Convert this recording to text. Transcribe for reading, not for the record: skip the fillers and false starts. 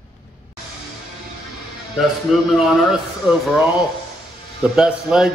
Best movement on earth overall. The best leg.